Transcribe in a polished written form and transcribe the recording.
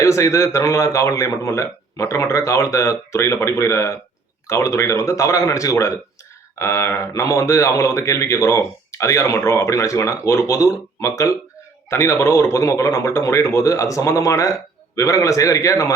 தயவு செய்து திருநள்ளாறு காவல் நிலையம் மட்டுமல்ல, மற்ற மற்ற காவல் துறையில பணிபுரிகிற காவல்துறையினர் வந்து தவறாக நினைச்சுக்க கூடாது. நம்ம வந்து அவங்கள வந்து கேள்வி கேட்கிறோம், அதிகாரம் பண்றோம் அப்படின்னு நினைச்சுக்க வேணாம். ஒரு பொது மக்கள், தனிநபரோ ஒரு பொதுமக்களோ நம்மள்ட்ட முறையிடும் போது அது சம்பந்தமான விவரங்களை சேகரிக்க நம்ம